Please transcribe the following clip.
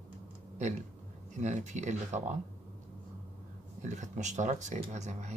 L. هنا في L طبعا اللي كانت مشترك سايبها زي ما هي.